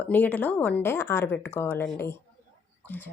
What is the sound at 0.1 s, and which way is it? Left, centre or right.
Speech, left.